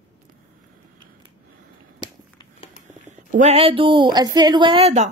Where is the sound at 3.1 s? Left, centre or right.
Right.